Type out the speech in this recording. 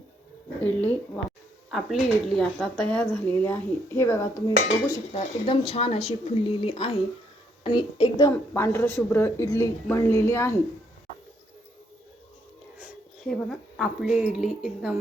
आपली इडली आता तयार झालेली आहे. हे बघा, तुम्ही बघू शकता, एकदम छान अशी फुललेली आहे आणि एकदम पांढरं शुभ्र इडली बनलेली आहे. हे बघा, आपली इडली एकदम.